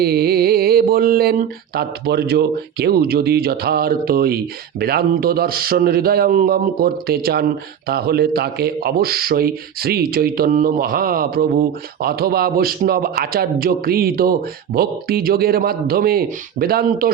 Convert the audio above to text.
বললেন। তাৎপর্য, কেউ যদি যথার্থই বেদান্ত দর্শন হৃদয়ঙ্গম করতে চান, তাহলে তাকে অবশ্যই শ্রী চৈতন্য মহাপ্রভু অথবা বৈষ্ণব আচার্যকৃত ভক্তিযোগের মাধ্যমে বেদান্ত।